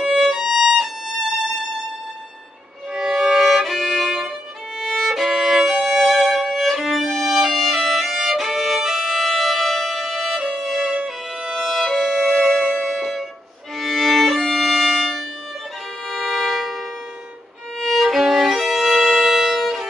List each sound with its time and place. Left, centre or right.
0.0 s violin: centre
2.9 s violin: centre
5.8 s violin: centre
10.6 s music: centre
13.7 s violin: centre
16.1 s music: centre
17.7 s violin: centre